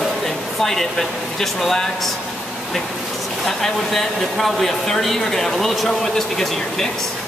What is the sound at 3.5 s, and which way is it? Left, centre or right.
Speech, centre.